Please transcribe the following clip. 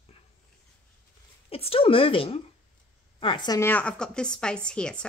It's still moving. All right, so now I've got this space here. So